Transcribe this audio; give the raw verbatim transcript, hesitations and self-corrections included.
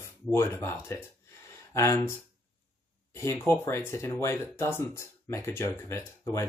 Wood about it. And he incorporates it in a way that doesn't make a joke of it, the way